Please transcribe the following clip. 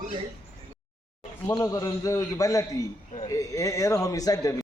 মনে করেন যে ওই যে বাইলাটি এরকমই চারটা।